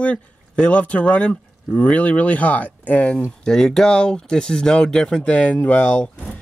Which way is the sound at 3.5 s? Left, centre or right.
Centre.